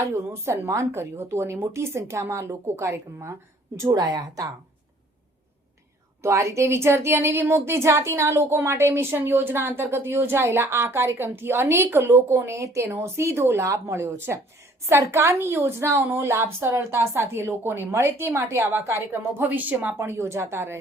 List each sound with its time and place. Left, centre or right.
0.1 s a woman's voice: right
3.8 s speech: right
6.2 s a woman's voice: right
19.4 s speech: right
20.0 s a woman's voice: right